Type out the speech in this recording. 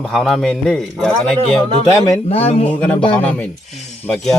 ভাওনা মেইন দেই, ইয়াৰ কাৰণে গেম দুটাই মেইন, কিন্তু মোৰ কাৰণে ভাওনা মেইন। বাকী।